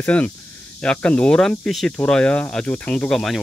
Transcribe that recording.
약간 노란빛이 돌아야 아주 당도가 많이.